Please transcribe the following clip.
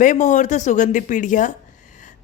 बेमुहूर्त सुगंधी पिढ्या.